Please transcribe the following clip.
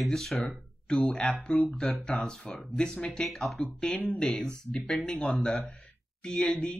Registrar to approve the transfer. This may take up to 10 days depending on the TLD.